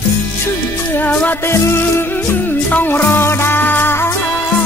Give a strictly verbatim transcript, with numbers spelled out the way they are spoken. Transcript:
เชื่อว่าตินต้องรอดา